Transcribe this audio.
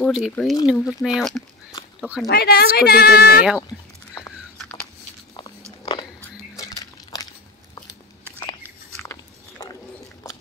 बै नुहुरनायाव दखानाव स्कुटि दोननायाव।